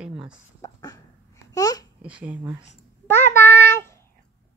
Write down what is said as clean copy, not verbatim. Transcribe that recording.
Famous. Eh? He's famous. Bye-bye.